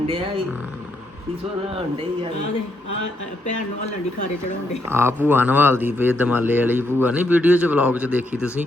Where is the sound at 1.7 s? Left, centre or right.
Centre.